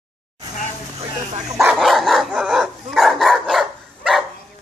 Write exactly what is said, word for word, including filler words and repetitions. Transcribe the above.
Right there, back up.